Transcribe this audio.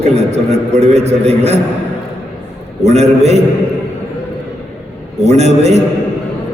நான் சொல்றேன், கூடவே சொல்றீங்களா? உணர்வு, உணவு.